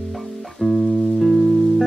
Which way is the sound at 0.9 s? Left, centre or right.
Left.